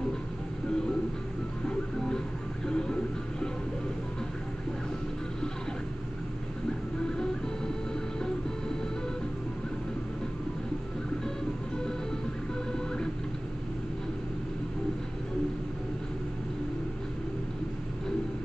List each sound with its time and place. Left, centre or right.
1.7 s music: centre
7.0 s music: centre
12.7 s printer: centre